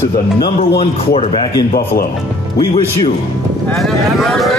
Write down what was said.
To the number one quarterback in Buffalo, we wish you.